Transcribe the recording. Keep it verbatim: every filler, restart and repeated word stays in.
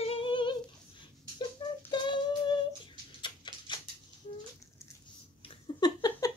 Your birthday.